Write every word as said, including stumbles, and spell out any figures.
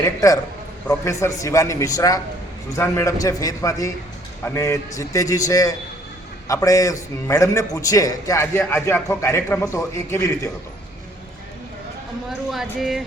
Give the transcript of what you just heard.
Director professor Shivani Mishra, Suzanne madam છે ફેથમાંથી અને જીતેજી છે. આપણે મેડમને પૂછીએ કે આજે આજે આખો કાર્યક્રમ હતો એ કેવી રીતે હતો? અમારું આજે.